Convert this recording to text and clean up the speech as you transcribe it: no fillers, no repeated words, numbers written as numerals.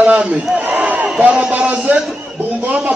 Lami. Barabara zetu Bungoma.